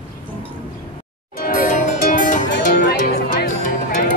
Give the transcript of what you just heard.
Thank you.